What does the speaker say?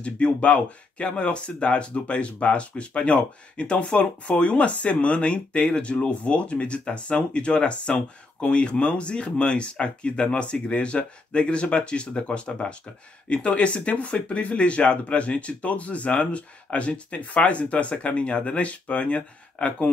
De Bilbao, que é a maior cidade do País Basco espanhol. Então foi uma semana inteira de louvor, de meditação e de oração com irmãos e irmãs aqui da nossa igreja, da Igreja Batista da Costa Basca. Então esse tempo foi privilegiado para a gente. Todos os anos a gente faz então essa caminhada na Espanha com